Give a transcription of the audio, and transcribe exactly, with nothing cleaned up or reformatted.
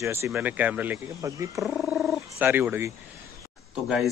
जैसे ही मैंने कैमरा लेके भग दी, सारी उड़ गई। तो गाइस।